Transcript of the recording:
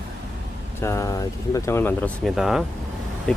자, 이렇게 신발장을 만들었습니다.